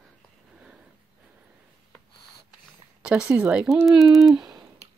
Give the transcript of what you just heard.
Jesse's like,